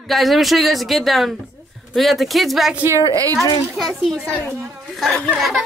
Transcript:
Guys, let me show you guys the get down. We got the kids back here, Adrian. I can't see, sorry. Sorry, get out.